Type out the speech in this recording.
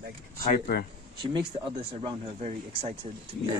Like hyper. She makes the others around her very excited to be.